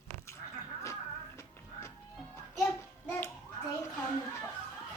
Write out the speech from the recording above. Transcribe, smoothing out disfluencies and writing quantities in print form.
Det kommer.